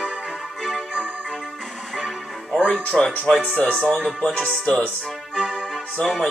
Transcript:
Already tried selling a bunch of stuff. Some of my